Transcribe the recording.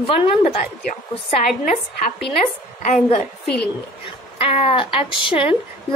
One one बता देती हूँ आपको। Sadness, happiness, anger feeling में। एक्शन।